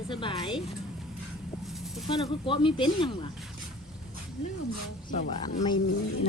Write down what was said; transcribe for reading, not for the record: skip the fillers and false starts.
สบาย เพราะเราก็เกาะมีเป็นยังวะ ลืมเลย สว่านไม่มี.